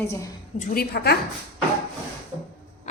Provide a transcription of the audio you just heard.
এই যে ঝুড়ি ফাঁকা।